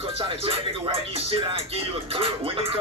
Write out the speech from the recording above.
Come try to jack nigga walk you shit, I give you a clip. When it come